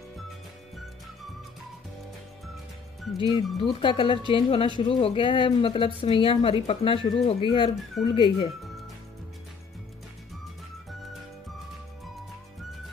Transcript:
जी दूध का colour change होना शुरू हो गया है, मतलब सेवइयाँ हमारी पकना शुरू हो गई है और फूल गई है।